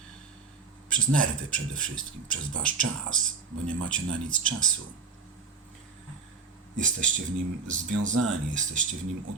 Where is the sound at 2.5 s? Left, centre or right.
Right.